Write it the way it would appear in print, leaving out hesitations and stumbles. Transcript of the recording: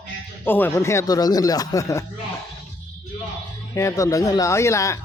โอ้ย เพิ่นแห่ต้นดอกเงินแล้ว แห่ต้นดอกเงินแล้ว เอาอีหล่า